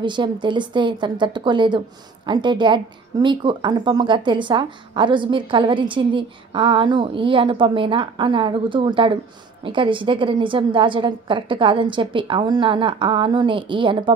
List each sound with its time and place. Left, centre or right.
0.0 s a woman's voice: centre